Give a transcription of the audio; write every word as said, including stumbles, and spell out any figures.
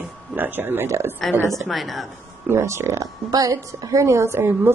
Not showing my toes. I messed mine up. You messed her up. But her nails are